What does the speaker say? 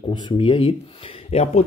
Consumir aí é a